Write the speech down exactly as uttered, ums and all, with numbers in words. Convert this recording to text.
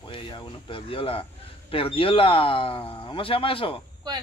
Pues ya uno perdió la... Perdió la... ¿Cómo se llama eso? ¿Cuál?